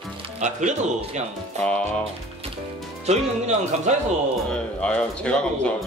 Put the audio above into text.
아, 그래도 그냥 아, 저희는 그냥 감사해서. 네, 아유, 제가 감사하죠.